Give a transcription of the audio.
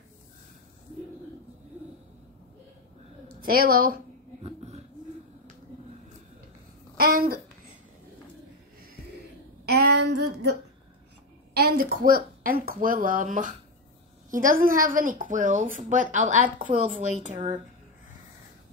Say hello. And Quillum. He doesn't have any quills, but I'll add quills later.